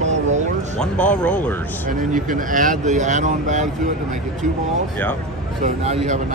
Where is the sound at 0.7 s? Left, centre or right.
Centre.